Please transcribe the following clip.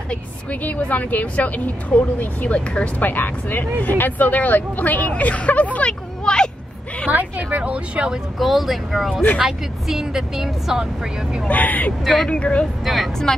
Like Squiggy was on a game show and he like cursed by accident, and so they were like playing. I was like, what? My favorite old show is Golden Girls. I could sing the theme song for you if you want. Golden Girls. Do it. This is my